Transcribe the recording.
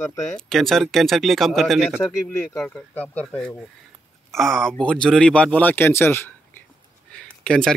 करता है। कैंसर के लिए काम करता है, नहीं? कैंसर के लिए काम करता है वो। बहुत जरूरी बात बोला, कैंसर।